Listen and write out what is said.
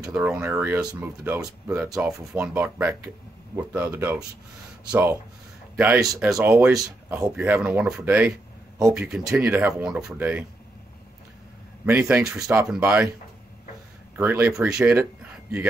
To their own areas and move the does that's off of one buck back with the other does. So, guys, as always, I hope you're having a wonderful day. Hope you continue to have a wonderful day. Many thanks for stopping by. Greatly appreciate it. You